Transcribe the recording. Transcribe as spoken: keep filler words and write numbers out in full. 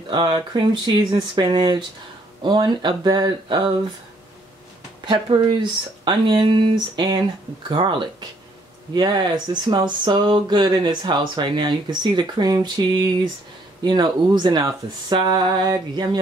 Uh, cream cheese and spinach on a bed of peppers, onions, and garlic. Yes, it smells so good in this house right now. You can see the cream cheese, you know, oozing out the side. Yum, yum.